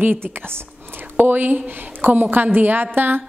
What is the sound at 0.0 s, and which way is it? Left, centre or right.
Speech, right.